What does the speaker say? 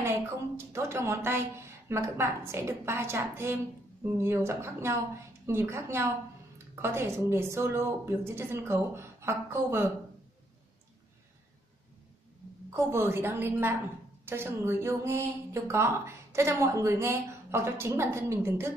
Này không chỉ tốt cho ngón tay mà các bạn sẽ được va chạm thêm nhiều giọng khác nhau, nhịp khác nhau, có thể dùng để solo, biểu diễn trên sân khấu hoặc cover. Cover thì đăng lên mạng, chơi cho người yêu nghe nếu có, chơi cho mọi người nghe hoặc cho chính bản thân mình thưởng thức.